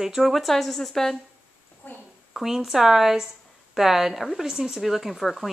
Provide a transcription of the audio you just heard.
Joy, what size is this bed? Queen. Queen size bed. Everybody seems to be looking for a queen.